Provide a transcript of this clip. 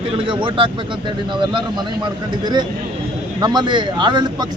ಗಳಿಗೆ ಓಟ್ ಹಾಕ್ಬೇಕಂತ ಹೇಳಿ ನಾವೆಲ್ಲರೂ ಮನವಿ ಮಾಡ್ಕೊಂಡಿದ್ದೀರಿ. ನಮ್ಮಲ್ಲಿ ಆಡಳಿತ ಪಕ್ಷ.